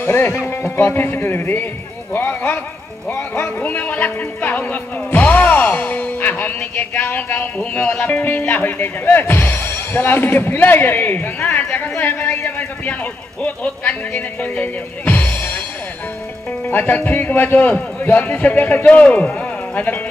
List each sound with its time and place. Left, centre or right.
0.0 s a man's voice: left
13.4 s music: left
16.7 s a man's voice: left